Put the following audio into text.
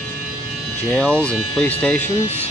Jails and police stations.